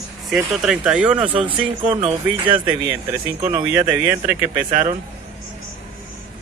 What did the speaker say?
131 son 5 novillas de vientre, 5 novillas de vientre que pesaron.